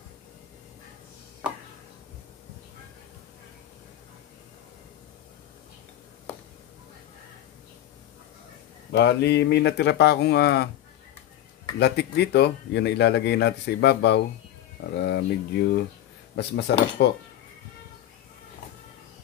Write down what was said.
Bali, may natira pa akong latik dito. Yun na ilalagay natin sa ibabaw para medyo mas masarap po.